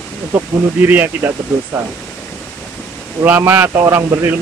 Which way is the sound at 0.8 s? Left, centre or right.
Right.